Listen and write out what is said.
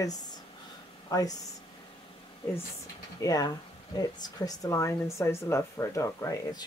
Ice is, yeah, it's crystalline, and so's the love for a dog, right? It's